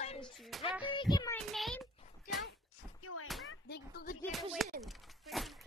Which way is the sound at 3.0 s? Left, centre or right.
Left.